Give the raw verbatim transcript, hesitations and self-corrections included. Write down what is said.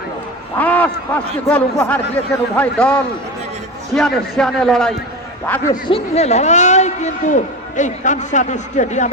পাঁচ পাঁচটি গোল উপহার দিয়েছেন উভয় দল। শিয়ানে শিয়ানে লড়াই, বাঘে সিংহে লড়াই কিন্তু এই কানসাট স্টেডিয়ামে।